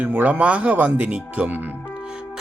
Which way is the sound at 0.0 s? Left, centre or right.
Right.